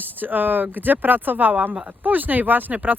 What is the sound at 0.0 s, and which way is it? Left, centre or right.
Speech, right.